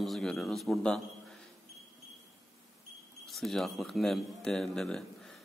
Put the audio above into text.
Görüyoruz. Burada sıcaklık, nem değerleri.